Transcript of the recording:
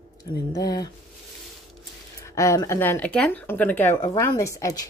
And in there. And then again, I'm going to go around this edge.